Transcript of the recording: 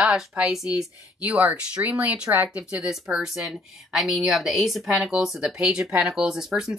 Gosh, Pisces, you are extremely attractive to this person. I mean, you have the Ace of Pentacles to the Page of Pentacles. This person